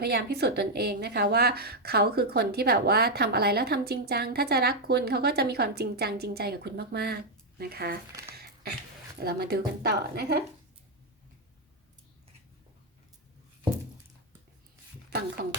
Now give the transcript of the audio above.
พยายามพิสูจน์ตนเองนะคะว่าเขาคือคนที่แบบว่าทำอะไรแล้วทำจริงจัง ถ้าจะรักคุณเขาก็จะมีความจริงจังจริงใจกับคุณมากๆนะคะ เรามาดูกันต่อนะคะ ฝั่งของ